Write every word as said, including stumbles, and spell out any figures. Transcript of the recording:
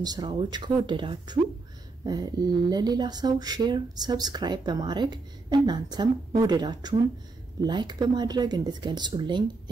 ስራዎች ከወደዳችሁ ለሌላ ሰው share፣ subscribe በማድረግ እናንተም መውደዳችሁን like በማድረግ እንድትገልጹልኝ።